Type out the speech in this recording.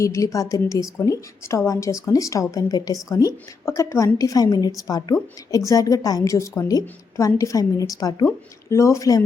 ఇడ్లీ పాత్రని తీసుకొని stove on చేసుకొని స్టవ్ పైన పెట్టేసుకొని ఒక 25 మినిట్స్ పాటు, ఎగ్జాక్ట్గా టైం చూసుకోండి, 25 మినిట్స్ పాటు లో ఫ్లేమ్.